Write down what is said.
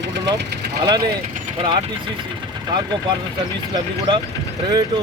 అనుకుంటున్నాం. అలానే మన RTC cargo parcel సర్వీసులు అన్నీ కూడా ప్రైవేటు.